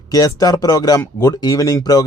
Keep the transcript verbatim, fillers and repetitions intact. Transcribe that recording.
K Star Program, Good Evening Program.